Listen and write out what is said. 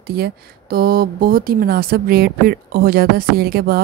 है, तो बहुत ही मुनासिब रेट फिर हो जाता है सेल के बाद।